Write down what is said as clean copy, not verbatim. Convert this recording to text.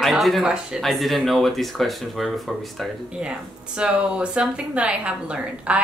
I didn't know what these questions were before we started. Yeah. So something that I have learned.